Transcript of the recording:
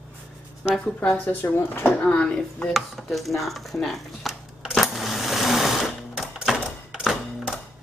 So my food processor won't turn on if this does not connect.